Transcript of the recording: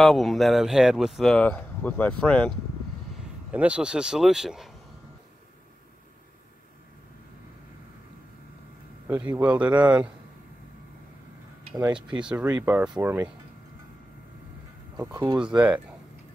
Problem that I've had with my friend, and this was his solution. But he welded on a nice piece of rebar for me. How cool is that?